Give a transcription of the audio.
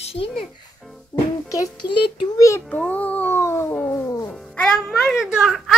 Chine. Ouh, qu'est-ce qu'il est doux et beau. Alors moi, je dois.